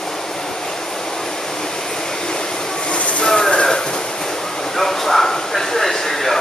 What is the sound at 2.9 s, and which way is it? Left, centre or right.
Vehicle, left.